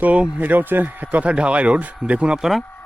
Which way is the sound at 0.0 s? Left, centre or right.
Centre.